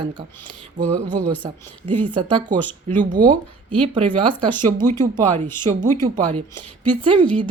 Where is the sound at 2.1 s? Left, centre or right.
Centre.